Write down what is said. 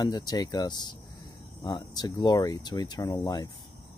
To take us to glory, to eternal life.